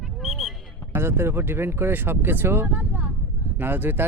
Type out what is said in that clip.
নাজাতের উপর ডিপেন্ড করে সব কিছু। নাজাত যদি তার।